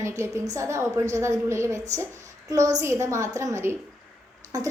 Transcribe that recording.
Clippings അത് open ചെയ്ത് അതിന്റെ ഉള്ളിൽ വെച്ച് ക്ലോസ് ചെയ്താൽ മാത്രം മതി.